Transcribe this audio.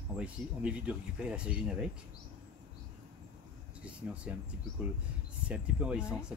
On va essayer, on évite de récupérer la sagine avec, parce que sinon c'est un petit peu envahissant, ça.